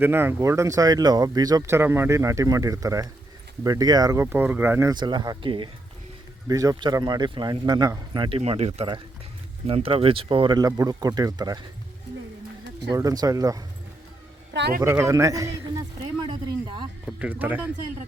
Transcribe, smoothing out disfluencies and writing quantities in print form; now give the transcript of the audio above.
ಇದನ್ನು golden soil ಬೀಜೋಪಚಾರ ಮಾಡಿ ನಾಟಿ ಮಾಡಿರ್ತಾರೆ. ಬೆಡ್ಗೆ ಆರ್ಗೋ ಪವರ್ ಗ್ರಾನ್ಯೂಲ್ಸ್ ಎಲ್ಲ ಹಾಕಿ ಬೀಜೋಪಚಾರ ಮಾಡಿ ಪ್ಲಾಂಟ್ನ ನಾಟಿ ಮಾಡಿರ್ತಾರೆ. ನಂತರ ವೆಜ್ ಪವರ್ ಎಲ್ಲ ಬುಡಕ್ಕೆ ಕೊಟ್ಟಿರ್ತಾರೆ. ಗೋಲ್ಡನ್ ಸಾಯಿಲ್ ಗೊಬ್ಬರಗಳನ್ನೇ ಇದನ್ನ ಸ್ಪ್ರೇ ಮಾಡೋದ್ರಿಂದ ಕೊಟ್ಟಿರ್ತಾರೆ. Golden soil.